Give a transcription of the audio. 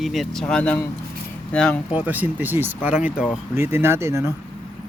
Init tsaka ng photosynthesis. Parang ito, ulitin natin, ano?